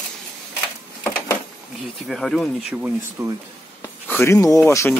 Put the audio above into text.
Я тебе говорю, он ничего не стоит. Хреново, что.